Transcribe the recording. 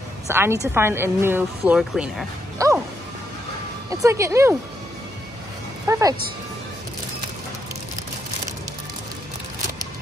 So I need to find a new floor cleaner. Oh, it's like it new. Perfect.